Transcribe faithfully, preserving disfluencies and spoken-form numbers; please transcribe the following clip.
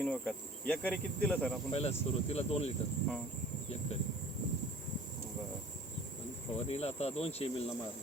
तीन वखत. एकरी किती दिलं सर आपण? पहिल्या सुरुवातीला दोन लिटर हां एकरी. बरं. आणि फवारणीला आता दोनशे एम एलला मारलं.